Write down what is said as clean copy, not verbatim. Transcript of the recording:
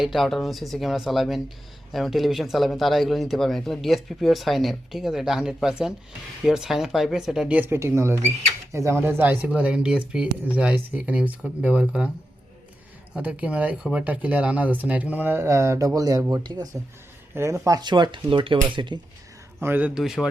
Router, CC camera চালাবেন এবং television চালাবেন, তারা এগুলো নিতে পারবেন। এগুলো DSP pure sine wave, ঠিক আছে? এটা 100% pure sine wave IPS, এটা ডিএসপি টেকনোলজি। এই যে আমাদের যে আইসিগুলো দেখেন, ডিএসপি যে আইসি এখানে ইউজ ব্যবহার করা, হয়তো ক্যামেরায় খুব একটা ক্লিয়ার আনা যাচ্ছে না। এটা কিন্তু আমরা double layer board, ঠিক আছে? এটা কিন্তু 500 watt load capacity. আমরা যে 200 ওয়াট।